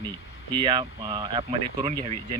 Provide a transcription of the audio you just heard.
ही या ॲपमध्ये करून घ्यावी.